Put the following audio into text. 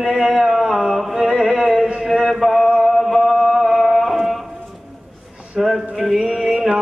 आवे से बाबा सकीना।